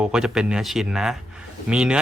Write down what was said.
ก็จะเป็นเนื้อชินนะ มีเนื้อ